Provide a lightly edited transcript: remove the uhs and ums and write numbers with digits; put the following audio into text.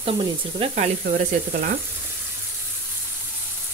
சுத்தம் பண்ணி வச்சுருக்கிற காலிஃப்ளவரை சேர்த்துக்கலாம்.